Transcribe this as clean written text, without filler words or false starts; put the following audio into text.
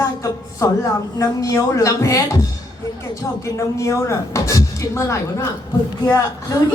ได้กับสอนรามน้ำเงี้ยวเลย น้ำเพชร เห็นแกชอบกินน้ำเงี้ยวน่ะ กินเมื่อไหร่วะน่ะ เมื่อกี้ รู้